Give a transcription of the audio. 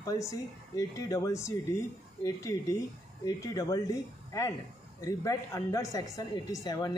C, 80CCD, 80D, 80DD and rebate under section 87.